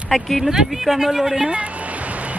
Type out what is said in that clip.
Aquí notificando a Lorena.